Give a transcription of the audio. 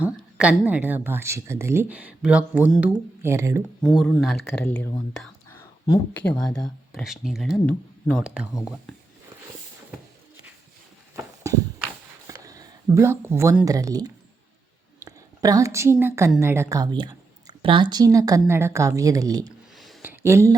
Kannada ಭಾಷಿಕದಲ್ಲಿ block 1, 2, 3, 4ರಲ್ಲಿರುವಂತಹ ಮುಖ್ಯವಾದ ಪ್ರಶ್ನೆಗಳನ್ನು ನೋಡ್ತಾ ಹೋಗುವ. ಬ್ಲಾಕ್ 1ರಲ್ಲಿ ಪ್ರಾಚೀನ ಕನ್ನಡ ಕಾವ್ಯ. ಪ್ರಾಚೀನ ಕನ್ನಡ ಕಾವ್ಯದಲ್ಲಿ ಎಲ್ಲ.